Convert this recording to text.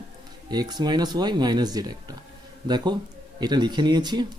X minus Y minus Z একটা। দেখো, এটা লিখে নিয়েছি।